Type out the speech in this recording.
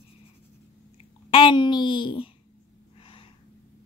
Any.